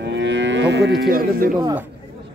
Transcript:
هو اللي تيعلم إلى الله.